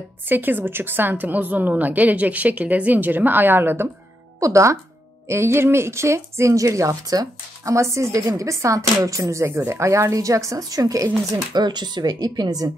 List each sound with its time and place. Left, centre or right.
0.3 s a woman's voice: right
4.4 s speech: right
11.5 s speech: right